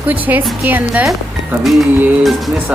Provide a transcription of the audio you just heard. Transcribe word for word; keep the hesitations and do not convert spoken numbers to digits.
कुछ है इसके अंदर। तभी ये इतने।